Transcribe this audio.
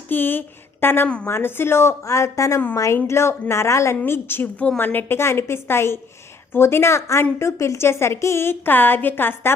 తన మనసులో తన మైండ్లో నరాలన్నీ జివ్వుమన్నట్టుగా అనిపిస్తాయి. వదిన అంటూ పిలిచేసరికి కావ్య కాస్త.